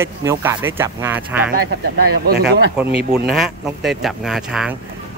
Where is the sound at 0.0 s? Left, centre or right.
Centre.